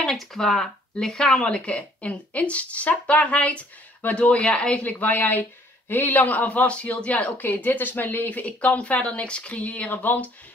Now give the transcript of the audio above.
Qua lichamelijke inzetbaarheid, waardoor je eigenlijk waar jij heel lang aan vasthield, ja oké, dit is mijn leven, ik kan verder niks creëren, want